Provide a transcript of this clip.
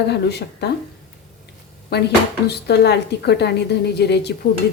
घालू शकता, पण ह्यात नुसतं लाल तिखट आणि धने जिऱ्याची फोडणी.